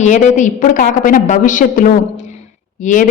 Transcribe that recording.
ఏదైతే ఇప్పుడు కాకపోయినా భవిష్యత్తులో.